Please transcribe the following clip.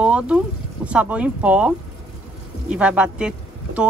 Todo o sabão em pó e vai bater